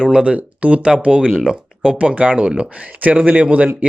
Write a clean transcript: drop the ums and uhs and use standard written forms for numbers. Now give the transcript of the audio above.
ഉള്ളത് തൂത്താ പോകില്ലല്ലോ, ഒപ്പം കാണുമല്ലോ. ചെറുതിലെ മുതൽ.